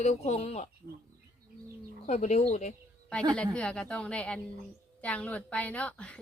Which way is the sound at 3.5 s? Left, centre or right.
Centre.